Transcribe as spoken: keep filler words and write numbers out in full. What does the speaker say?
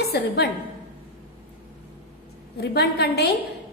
Ribbon. Ribbon contain.